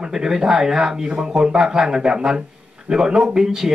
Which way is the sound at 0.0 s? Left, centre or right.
Centre.